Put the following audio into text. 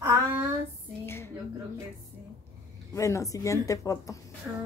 Ah, sí, yo creo que sí. Bueno, siguiente foto.